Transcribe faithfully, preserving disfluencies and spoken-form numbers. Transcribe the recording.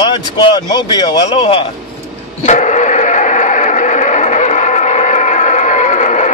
Mod Squad Mobile, aloha.